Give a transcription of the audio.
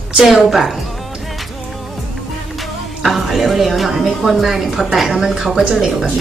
เจลแบบ เหลวๆหน่อยไม่ข้นมากเนี่ยพอแตะแล้วมันเขาก็จะเหลวแบบนี้